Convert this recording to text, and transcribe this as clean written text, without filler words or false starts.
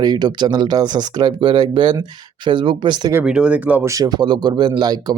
YouTube চ্যানেলটা subscribe করে রাখবেন। ফেসবুক পেজ থেকে ভিডিও দেখলে অবশ্যই ফলো করবেন, লাইক।